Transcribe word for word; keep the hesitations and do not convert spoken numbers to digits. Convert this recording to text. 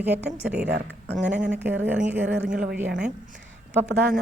കയറ്റം, ചെറിയൊരു ഇറക്കം, അങ്ങനെ അങ്ങനെ കയറി ഇറങ്ങി കയറി ഇറങ്ങിയുള്ള വഴിയാണേ. അപ്പോൾ അപ്പോൾ ദാ.